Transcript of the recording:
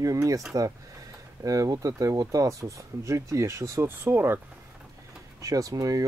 Место вот этой вот Asus GT 640. Сейчас мы ее